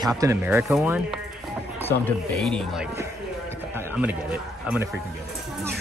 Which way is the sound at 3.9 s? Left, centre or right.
Centre.